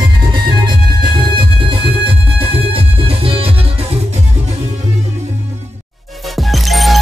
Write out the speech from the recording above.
(no speech)